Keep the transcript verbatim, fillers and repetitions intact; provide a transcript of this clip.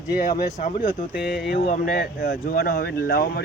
જે અમે સાંભળ્યું હતું તે એવું અમને અ, જોવાનો હવે લાવવા મળ્યું.